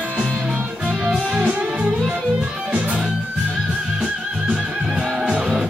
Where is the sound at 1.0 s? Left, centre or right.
Centre.